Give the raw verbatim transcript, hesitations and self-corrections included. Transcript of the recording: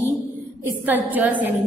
Sculptures यानी।